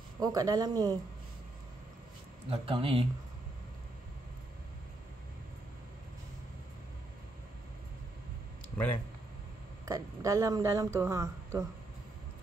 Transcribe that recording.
Oh, kat dalam ni. Belakang ni. Mana? Kat dalam tu ha, tu.